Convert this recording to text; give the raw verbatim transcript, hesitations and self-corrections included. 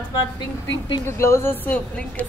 Pink pink pink gloves, pink.